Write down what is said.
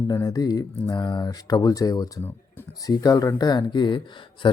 అనేది ట్రబుల్ చేయవచ్చును. See caller అంటే ఆయనకి.